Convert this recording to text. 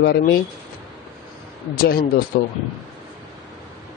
बारे में। जय हिंद दोस्तों।